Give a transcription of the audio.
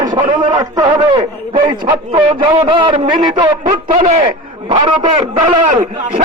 স্মরণে রাখতে হবে যে এই ছাত্র জনতার মিলিত অভ্যুত্থানে ভারতের দালাল।